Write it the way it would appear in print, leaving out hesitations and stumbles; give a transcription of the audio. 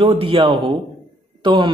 दिया हो तो हम।